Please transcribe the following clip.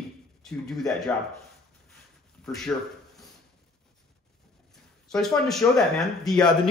to do that job, for sure. So I just wanted to show that, man. The